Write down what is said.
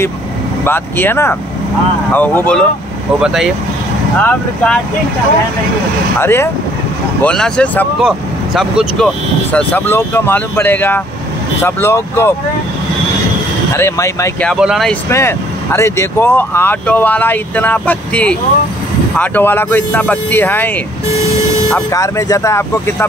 बात की है ना, हाँ, वो बोलो, वो बताइए। आप रिकॉर्डिंग कर रहे हैं, नहीं बोले। अरे बोलना से सबको, सब कुछ को, सब लोग को मालूम पड़ेगा, सब लोग को। अरे मैं क्या बोला ना इसमें, अरे देखो ऑटो वाला इतना भक्ति, ऑटो वाला को इतना भक्ति है। आप कार में जाता है आपको कितना।